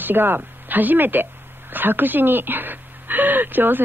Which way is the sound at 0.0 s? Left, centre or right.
Right.